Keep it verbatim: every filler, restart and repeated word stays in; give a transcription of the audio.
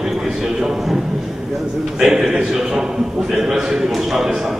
dieciocho, veinte dieciocho del presidente municipal de San